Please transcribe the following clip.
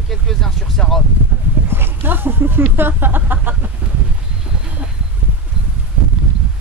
Quelques-uns sur sa robe.